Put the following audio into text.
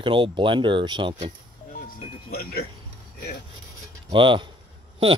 An old blender or something. That looks like a blender. Yeah. Wow. Huh.